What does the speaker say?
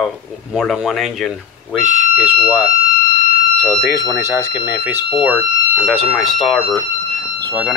More than one engine, which is what. So this one is asking me if it's port, and that's on my starboard. So I'm gonna